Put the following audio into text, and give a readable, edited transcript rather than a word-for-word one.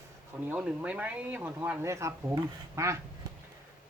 ข้าวเหนียวหนึ่งไหมๆหอนๆเลยครับผมมา